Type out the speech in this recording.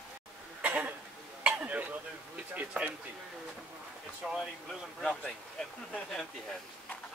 Yeah, will do. It's empty. It's already blue and bruised. Nothing. Empty head.